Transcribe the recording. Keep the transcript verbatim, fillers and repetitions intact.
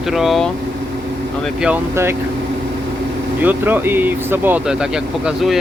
Jutro mamy piątek. Jutro i w sobotę, tak jak pokazuje.